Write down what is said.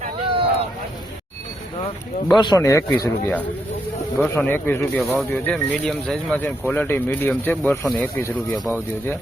221 રૂપિયા, 221 રૂપિયા ભાવ થયો છે. મીડિયમ સાઇઝમાં છે, ક્વોલિટી મીડિયમ છે. 221 રૂપિયા ભાવ થયો છે.